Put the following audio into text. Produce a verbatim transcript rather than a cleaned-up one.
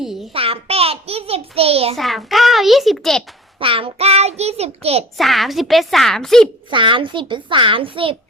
สามแปดยี่สิบสี่ สามเก้ายี่สิบเจ็ด สามเก้ายี่สิบเจ็ด สามสิบเป็นสามสิบ สามสิบเป็นสามสิบ